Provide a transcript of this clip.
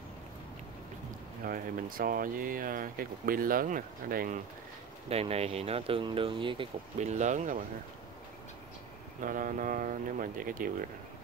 Rồi thì mình so với cái cục pin lớn nè, cái đèn này thì nó tương đương với cái cục pin lớn các bạn ha. Nó nếu mà cái chiều.